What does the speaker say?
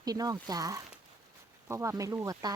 พี่น้องจ๋า เพราะว่าไม่รู้ว่าตา